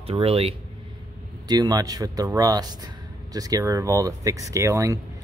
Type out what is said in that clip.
To really do much with the rust, just get rid of all the thick scaling.